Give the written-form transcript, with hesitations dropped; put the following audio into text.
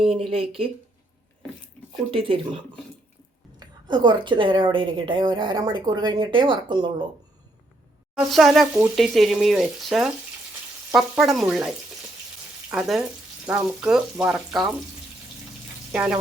മീനിലേക്ക് കൂട്ടി തിരുമാം. അത് കുറച്ച് നേരം അവിടെ ഇരിക്കട്ടെ. ഒരു അരമണിക്കൂർ കഴിഞ്ഞിട്ടേ വറക്കുന്നുള്ളൂ. മസാല കൂട്ടി തിരുമി വെച്ച പപ്പടം മുള്ളൻ അത് നമുക്ക് വറക്കാം. ഞാൻ.